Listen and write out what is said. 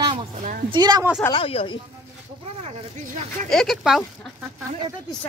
जिरा मसला हो यो। एक एक पाउ।